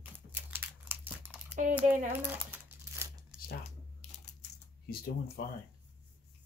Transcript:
Any day now, Matt. Stop. He's doing fine.